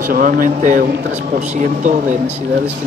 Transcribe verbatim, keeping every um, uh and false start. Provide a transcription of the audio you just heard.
Aproximadamente un tres por ciento de necesidades.